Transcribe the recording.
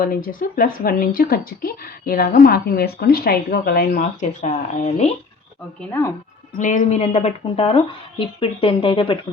12 inches plus 1 inch ఖర్చుకి ఇలాగ marking వేసుకొని స్ట్రైట్గా ఒక లైన్ మార్క్ చేసేయాలి. ఓకేనా? లేదు మీరు ఎంత పెట్టుకుంటారో, హిప్ ఎంత అయితే పెట్టుకుంటారో.